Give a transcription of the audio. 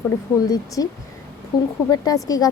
করে ফুল দিচ্ছি। ফুল খুব একটা আজকে।